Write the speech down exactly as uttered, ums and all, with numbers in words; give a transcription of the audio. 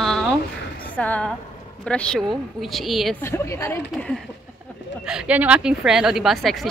Now, sa Brasov, which is yan yung aking friend, o di ba sexy.